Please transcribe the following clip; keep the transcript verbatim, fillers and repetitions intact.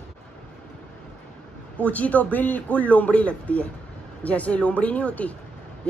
पूछी तो बिल्कुल लोमड़ी लगती है, जैसे लोमड़ी नहीं होती।